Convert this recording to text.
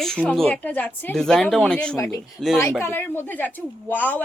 সুন্দর। একটা যাচ্ছে। ডিজাইনটা অনেক সুন্দর, linen batik। কালারের মধ্যে যাচ্ছে। ওয়াও।